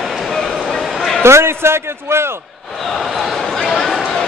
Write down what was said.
30 seconds, Will.